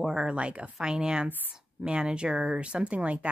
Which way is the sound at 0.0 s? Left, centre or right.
Centre.